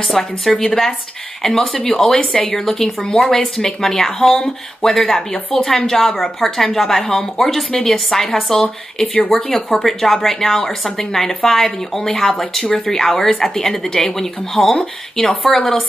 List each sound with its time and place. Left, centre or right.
0.1 s speech: centre
5.9 s speech: centre